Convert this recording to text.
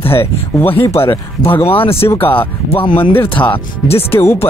है, वहीं पर भगवान शिव का वह मंदिर था जिसके ऊपर।